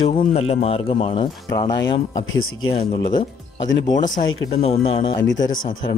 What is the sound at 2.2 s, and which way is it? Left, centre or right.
Speech, left.